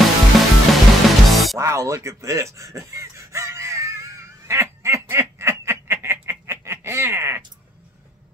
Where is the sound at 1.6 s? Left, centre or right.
Right.